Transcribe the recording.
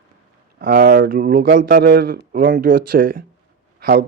আর local তারের রংটি হচ্ছে হালকা।